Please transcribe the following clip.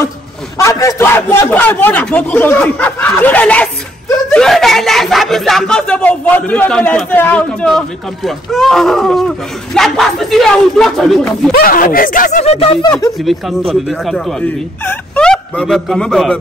En plus, toi et moi, on a votre aujourd'hui. Tu le laisses. Tu le laisses, en plus, à cause de mon ventre, tu veux me laisser à Bébé, calme-toi. La prostituée est où toi, tu Bébé, calme-toi. Qu'est-ce que je t'en fais? Bébé, calme-toi, bébé, calme-toi, bébé. Baba,